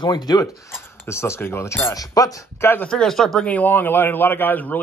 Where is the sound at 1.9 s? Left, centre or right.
Left.